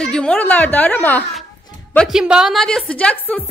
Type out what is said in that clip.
Diyorum oralarda arama. Bakayım Banu Alya sıcaksın.